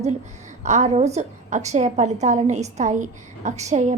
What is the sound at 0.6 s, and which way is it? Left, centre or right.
A woman's voice, right.